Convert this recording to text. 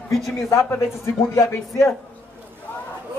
Vitimizar pra ver se o segundo ia vencer?